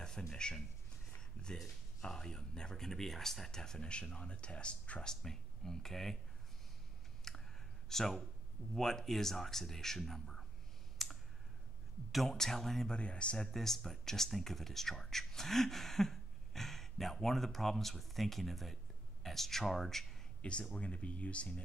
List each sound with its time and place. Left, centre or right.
0.4 s speech: centre
5.1 s speech: centre
7.3 s a sound: centre
7.9 s speech: centre
11.0 s clicking: centre
12.1 s speech: centre
12.9 s speech: left
13.5 s speech: centre
20.4 s speech: left